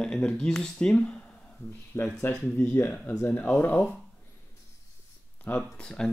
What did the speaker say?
Energiesystem. Vielleicht zeichnen wir hier seine Aura auf. Hat ein